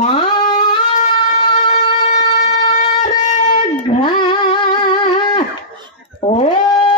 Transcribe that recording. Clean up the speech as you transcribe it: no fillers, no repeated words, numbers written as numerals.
ಮಾರ್ಗ ಓ.